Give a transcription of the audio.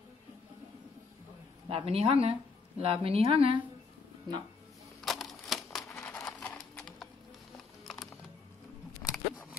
Laat me niet hangen. Laat me niet hangen. Nou.